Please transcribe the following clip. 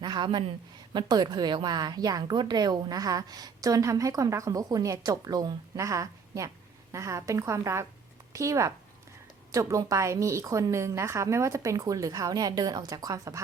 นะคะมันเปิดเผยออกมาอย่างรวดเร็วนะคะ จนทำให้ความรักของพวกคุณเนี่ยจบลงนะคะเนี่ยนะคะเป็นความรักที่แบบ จบลงไปมีอีกคนนึงนะคะ ไม่ว่าจะเป็นคุณหรือเขาเนี่ยเดินออกจากความสัมพันธ์